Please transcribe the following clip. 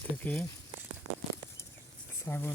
থেকে ছাগল।